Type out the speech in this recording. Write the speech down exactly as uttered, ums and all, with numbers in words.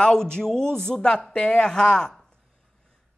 De uso da terra.